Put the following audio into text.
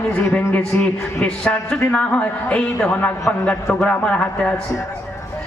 নিজেই ভেঙ্গেছি। বিশ্বাস যদি না হয়, এই দেহ নাক ভাঙ্গার টুকরা আমার হাতে আছে।